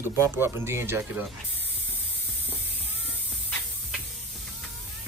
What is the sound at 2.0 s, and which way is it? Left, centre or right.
Music, left.